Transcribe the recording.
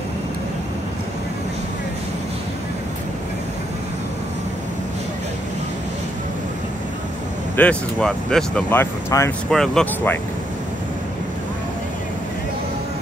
This is the life of Times Square looks like.